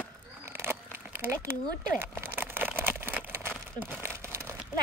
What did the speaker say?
നല്ല ക്യൂട്ട്.